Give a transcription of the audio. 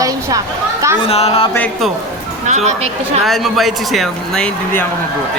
Galing siya. Oo, nakaka-apekto. Nakaka-apekto siya. Dahil mabait si Sir, naiintindihan ko mabuti.